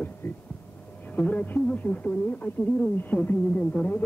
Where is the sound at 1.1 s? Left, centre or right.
Left.